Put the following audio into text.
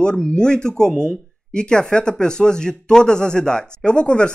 Muito comum e que afeta pessoas de todas as idades. Eu vou conversar